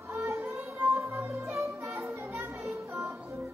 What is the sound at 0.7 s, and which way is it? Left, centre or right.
Music, right.